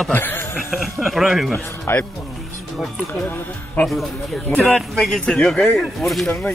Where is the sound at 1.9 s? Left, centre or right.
Left.